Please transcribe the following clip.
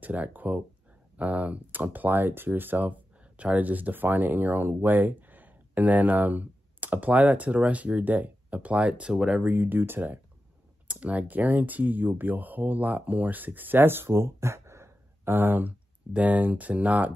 To that quote, apply it to yourself. Try to just define it in your own way. And then apply that to the rest of your day. Apply it to whatever you do today. And I guarantee you'll be a whole lot more successful than to not.